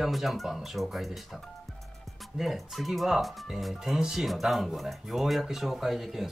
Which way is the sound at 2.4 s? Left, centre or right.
Centre.